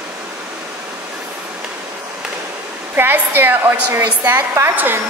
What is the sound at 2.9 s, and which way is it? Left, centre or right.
A woman's voice, right.